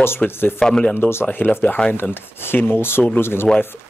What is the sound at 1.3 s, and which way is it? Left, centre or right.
Speech, left.